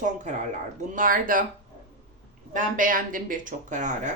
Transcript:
Son kararlar. Bunlar da ben beğendim birçok kararı.